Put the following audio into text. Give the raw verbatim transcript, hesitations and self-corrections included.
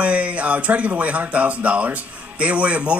Uh, tried to give away a hundred thousand dollars. Gave away a motor.